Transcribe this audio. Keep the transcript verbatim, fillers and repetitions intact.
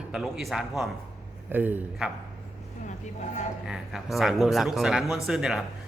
ตลกอีสานพร้อม เออ ครับ อ่าครับ เอา สร้างความสนุกสนานม่วนซื่นเนี่ยแหละครับ